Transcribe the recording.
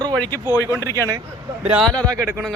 വഴിക്ക് പോയിക്കൊണ്ടിരിക്കുകയാണ്. ബ്രാല അതാ കിടക്കണം.